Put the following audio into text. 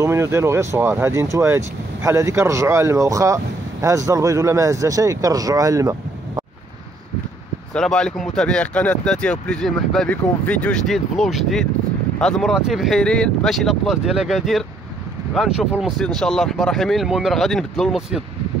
الدومينو ديالو غير صغار. هادي نتو هادي بحال هادي كنرجعوها للماء، واخا هازه البيض ولا ما هزه شيء كنرجعوها للماء. السلام عليكم متابعي قناة Nature Plaisir، مرحبا بكم في فيديو جديد، vlog جديد. هاد المرة تيبحيرين ماشي la plage ديال اكادير، غنشوفوا المصيد ان شاء الله الرحمن الرحيم. المهم راه غادي نبدلوا المصيد.